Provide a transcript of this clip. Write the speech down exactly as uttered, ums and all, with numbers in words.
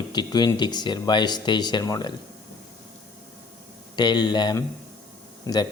Fifty twin ডিক্সের বাইশ তেইশের model. Tail lamp.